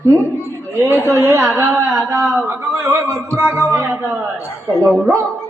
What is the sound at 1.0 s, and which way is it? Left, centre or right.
Speech, right.